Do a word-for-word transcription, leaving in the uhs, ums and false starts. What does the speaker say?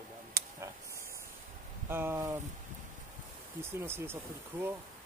Um, these Suno seals are pretty cool.